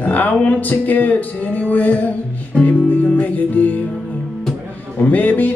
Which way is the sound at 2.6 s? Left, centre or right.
Left.